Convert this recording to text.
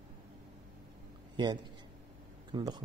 هي هذيك. كمل.